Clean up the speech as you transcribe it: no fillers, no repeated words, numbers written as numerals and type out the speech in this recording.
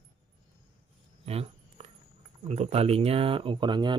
Ya. Untuk talinya ukurannya